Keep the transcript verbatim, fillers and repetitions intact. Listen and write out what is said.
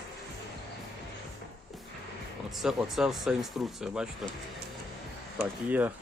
Оце, оце все інструкція, бачите? Так, є.